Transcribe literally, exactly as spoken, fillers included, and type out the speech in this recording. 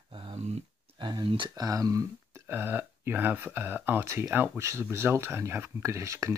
Um, and um, uh, you have uh, R T out, which is the result, and you have condition.